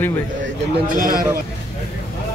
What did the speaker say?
Jannan.